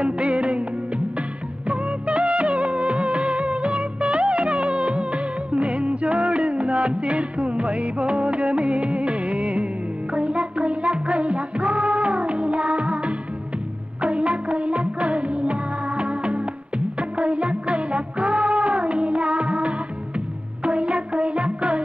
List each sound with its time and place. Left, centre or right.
0.0 s music: right
1.7 s music of bollywood: right
10.1 s music: right